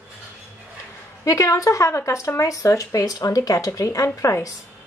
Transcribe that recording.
You can also have a customized search based on the category and price.